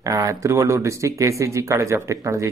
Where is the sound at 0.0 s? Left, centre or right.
Right.